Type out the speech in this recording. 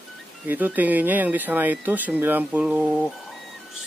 Itu tingginya yang di sana itu 90.